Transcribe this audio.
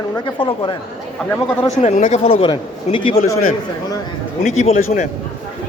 উনাকে ফলো করেন। আপনি আমার কথাটা শুনেন, উনাকে ফলো করেন। উনি কি বলে শুনেন, উনি কি বলে শুনেন।